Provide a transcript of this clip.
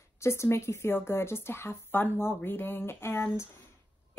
Just to make you feel good, just to have fun while reading. And